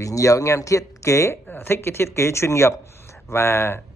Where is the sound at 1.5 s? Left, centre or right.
Left.